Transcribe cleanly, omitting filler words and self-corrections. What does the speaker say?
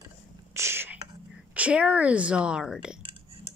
Charizard.